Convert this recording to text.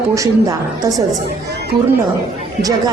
पोशिंदा तसंच पूर्ण जगात.